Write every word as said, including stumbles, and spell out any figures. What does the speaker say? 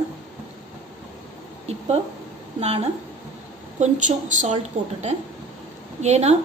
இப்போ நான் கொஞ்சம் சால்ட் போட்டுட்டேன். ஏன்னா.